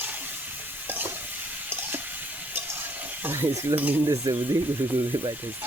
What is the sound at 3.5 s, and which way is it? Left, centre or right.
Stir, right.